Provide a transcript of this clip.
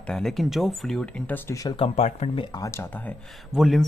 है, लेकिन जो fluid interstitial compartment में आ जाता है वो लिम्फ।